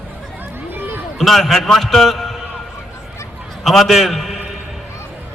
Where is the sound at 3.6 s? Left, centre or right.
Centre.